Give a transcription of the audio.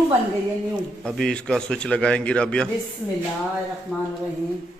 बन गई है न्यू। अभी इसका स्विच लगाएंगी राबिया। बिस्मिल्लाहिर्रहमानिर्रहीम।